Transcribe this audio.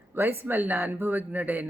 వయసు మళ్ళిన అనుభవజ్ఞుడైన.